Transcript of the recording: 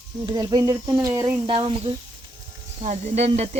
എന്നിട്ട് ചിലപ്പോൾ ഇതിന്റെ അടുത്ത് തന്നെ വേറെ ഉണ്ടാവും നമുക്ക്. അതിന്റെ.